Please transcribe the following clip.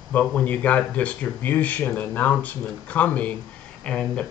But when you got distribution announcement coming and the